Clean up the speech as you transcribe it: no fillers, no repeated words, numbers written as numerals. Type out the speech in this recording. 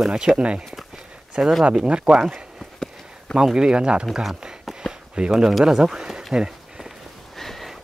Nói chuyện này sẽ rất là bị ngắt quãng. Mong quý vị khán giả thông cảm vì con đường rất là dốc. Đây này.